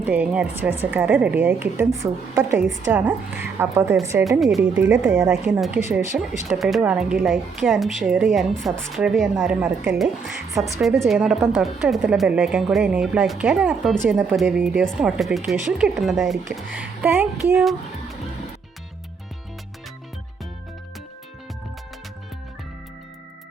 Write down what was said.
തേങ്ങ അരച്ച് വെച്ച കറി റെഡിയായി കിട്ടും. സൂപ്പർ ടേസ്റ്റാണ്. അപ്പോൾ തീർച്ചയായിട്ടും ഈ രീതിയിൽ തയ്യാറാക്കി നോക്കിയ ശേഷം ഇഷ്ടപ്പെടുവാണെങ്കിൽ ലൈക്ക് ചെയ്യാനും ഷെയർ ചെയ്യാനും സബ്സ്ക്രൈബ് ചെയ്യാനും ആരും മറക്കല്ലേ. സബ്സ്ക്രൈബ് ചെയ്യുന്നതോടൊപ്പം തൊട്ടടുത്തുള്ള ബെല്ലൈക്കൺ കൂടെ എനേബിൾ ആക്കിയാൽ ഞാൻ അപ്ലോഡ് ചെയ്യുന്ന പുതിയ വീഡിയോസ് നോട്ടിഫിക്കേഷൻ കിട്ടുന്നതായിരിക്കും. Thank.